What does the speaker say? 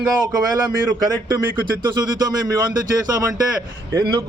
ఒకవేళ మీరు కరెక్ట్, మీకు చిత్తశుద్ధితో మేము ఇవంతా చేశామంటే ఎందుకు?